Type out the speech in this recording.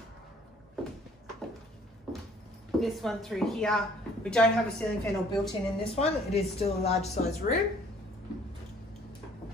This one through here, we don't have a ceiling fan or built-in in this one. It is still a large size room.